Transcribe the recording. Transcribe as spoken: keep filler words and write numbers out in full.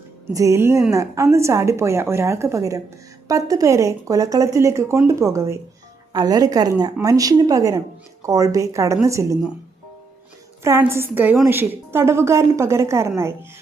ജയിലിൽ നിന്ന് അന്ന് ചാടിപ്പോയ ഒരാൾക്ക് പകരം പത്ത് പേരെ കൊലക്കളത്തിലേക്ക് കൊണ്ടുപോകവേ അലറിക്കരഞ്ഞ മനുഷ്യന് പകരം കോൾബെ കടന്നു ചെല്ലുന്നു. ഫ്രാൻസിസ് ഗയോണിഷിൽ തടവുകാരന് പകരക്കാരനായി.